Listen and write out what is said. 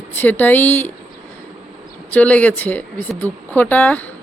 সেটাই চলে গেছে, বিশেষ দুঃখটা।